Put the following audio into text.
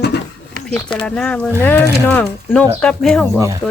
พิจารณาเบิ่งเด้อพี่น้องนกกับแมวบอกตัว